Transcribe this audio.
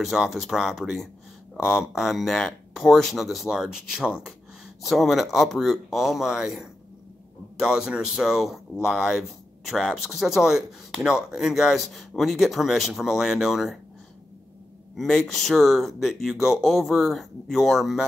Off his property on that portion of this large chunk. So I'm going to uproot all my dozen or so live traps, because that's all, you know. And guys, when you get permission from a landowner, make sure that you go over your